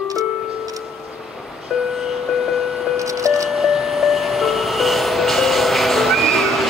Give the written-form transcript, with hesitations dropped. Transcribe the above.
(no speech)